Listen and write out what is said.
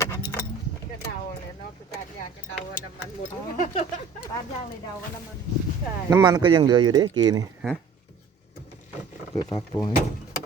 ก็เดาเลยเนาะสตาร์ทยางก็เดาว่าน้ำมันหมด ตาดยางเลยเดาว่าน้ำมัน ใช่ น้ำมันก็ยังเหลืออยู่เด้กีนี่ฮะ เปิดฝาโปร่งนี่